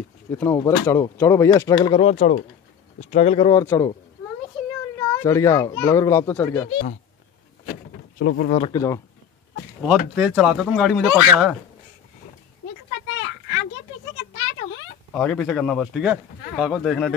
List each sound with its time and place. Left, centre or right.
0.3 s speech: centre
4.6 s a sound: centre
4.9 s speech: centre
6.7 s speech: left
8.2 s speech: left
8.5 s speech: left
9.8 s speech: centre
15.1 s speech: centre